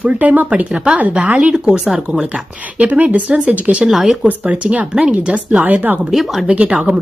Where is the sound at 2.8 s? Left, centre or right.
Right.